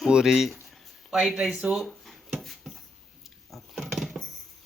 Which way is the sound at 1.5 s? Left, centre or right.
Right.